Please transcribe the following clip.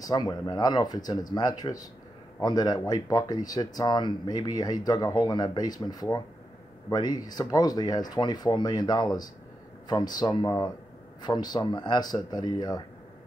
Somewhere, man. I don't know if it's in his mattress, under that white bucket he sits on. Maybe he dug a hole in that basement floor. But he supposedly has $24 million from some asset that he